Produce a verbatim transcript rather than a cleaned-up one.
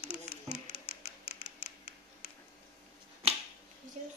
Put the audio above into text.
Bizim.